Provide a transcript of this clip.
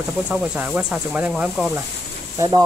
146 trả website trực máy Thanh Hóa.com này. Đấy, đo.